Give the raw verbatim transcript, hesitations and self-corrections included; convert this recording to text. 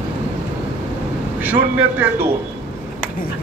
शून्य ते दोन.